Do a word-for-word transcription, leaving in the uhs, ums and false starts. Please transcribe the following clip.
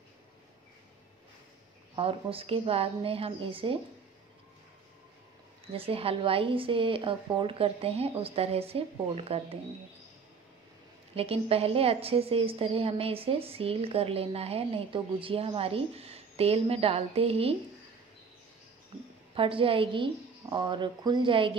और उसके बाद में हम इसे जैसे हलवाई से फोल्ड करते हैं उस तरह से फोल्ड कर देंगे। लेकिन पहले अच्छे से इस तरह हमें इसे सील कर लेना है, नहीं तो गुजिया हमारी तेल में डालते ही फट जाएगी और खुल जाएगी।